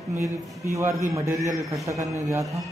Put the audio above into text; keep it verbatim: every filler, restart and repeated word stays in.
मेरी P O R की material इकट्ठा करने गया था।